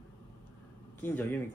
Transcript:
金城由美子。